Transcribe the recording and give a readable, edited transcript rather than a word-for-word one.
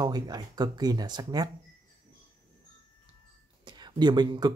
Hình ảnh cực kỳ là sắc nét. Điểm mình cực.